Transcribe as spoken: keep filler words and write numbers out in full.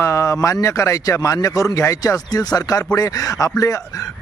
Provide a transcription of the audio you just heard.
मान्य करायच्या, मान्य करून घ्यायच्या असतील, सरकारपुढे आपले.